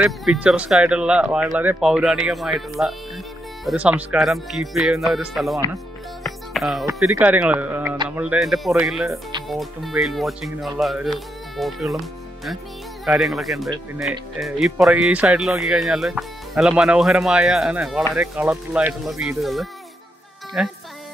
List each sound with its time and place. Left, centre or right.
0.0 s speech: centre
13.0 s speech: centre